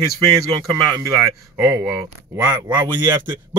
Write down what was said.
His fans gonna come out and be like, oh, well, why would he have to?